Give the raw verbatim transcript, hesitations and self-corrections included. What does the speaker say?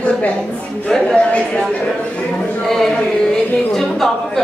Due pezzi, due pezzi. E, e il giorno dopo.